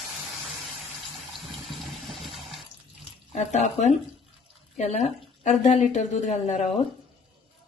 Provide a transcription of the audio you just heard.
आता आपण याला अर्धा लिटर दूध घालणार आहोत.